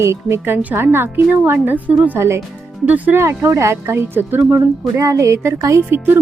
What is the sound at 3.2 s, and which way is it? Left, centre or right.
A woman's voice, right.